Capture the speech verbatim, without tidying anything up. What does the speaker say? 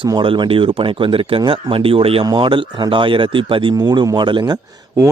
Model வண்டி விற்பனைக்கு வந்திருக்குங்க. வண்டியுடைய மாடல் ரெண்டாயிரத்தி பதிமூணு மாடலுங்க.